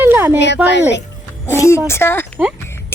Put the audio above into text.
അല്ല, നേപ്പാളില്.